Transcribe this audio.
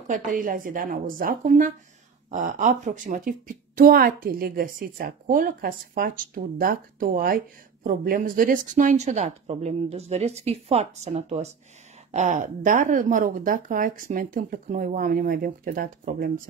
Bucătării la Zidana Uzakovna, aproximativ pe toate le găsiți acolo ca să faci tu dacă tu ai probleme. Îți doresc să nu ai niciodată probleme, îți doresc să fii foarte sănătos. Dar, mă rog, dacă ai, că se mai întâmplă că noi oamenii mai avem câteodată probleme.